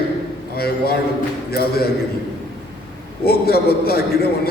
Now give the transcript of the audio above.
ಆ ವಾರ್ಡ್ ಯಾವುದೇ ಆಗಿರಲಿ, ಹೋಗ್ತಾ ಬರ್ತಾ ಆ ಗಿಡವನ್ನು.